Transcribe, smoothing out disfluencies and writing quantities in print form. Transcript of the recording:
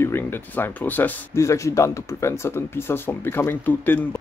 During the design process. This is actually done to prevent certain pieces from becoming too thin.